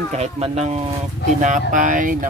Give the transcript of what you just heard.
Kahit man lang tinapay na.